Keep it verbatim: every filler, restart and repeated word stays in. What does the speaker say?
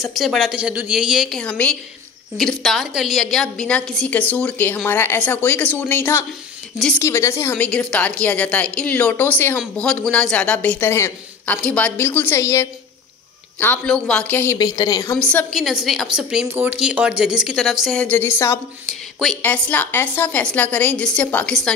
सबसे बड़ा तशद्दुद यही है कि हमें गिरफ़्तार कर लिया गया बिना किसी कसूर के। हमारा ऐसा कोई कसूर नहीं था जिसकी वजह से हमें गिरफ़्तार किया जाता है। इन लोटों से हम बहुत गुना ज़्यादा बेहतर हैं। आपकी बात बिल्कुल सही है, आप लोग वाकई ही बेहतर हैं। हम सब की नज़रें अब सुप्रीम कोर्ट की और जजेस की तरफ से हैं। जजेस साहब कोई ऐसा ऐसा फ़ैसला करें जिससे पाकिस्तान।